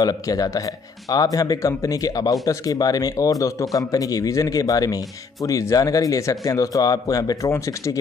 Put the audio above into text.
Develop किया जाता है। आप यहाँ पे कंपनी के अबाउटस के बारे में और दोस्तों कंपनी के विजन के बारे में पूरी जानकारी ले सकते हैं। दोस्तों आपको यहाँ पे ट्रॉन 60 के।